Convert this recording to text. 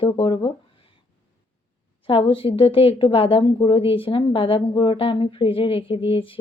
করব। সাবু সিদ্ধতে একটু বাদাম গুঁড়ো দিয়েছিলাম, বাদাম গুঁড়োটা আমি ফ্রিজে রেখে দিয়েছি।